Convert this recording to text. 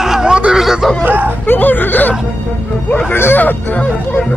Вот и бежит за мной! Боже, нет! Боже, нет! Нет, боже!